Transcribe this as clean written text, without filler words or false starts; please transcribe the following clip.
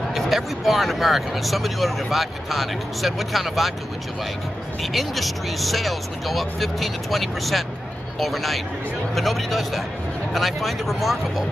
If every bar in America, when somebody ordered a vodka tonic, said, what kind of vodka would you like? The industry's sales would go up 15 to 20% overnight. But nobody does that. And I find it remarkable.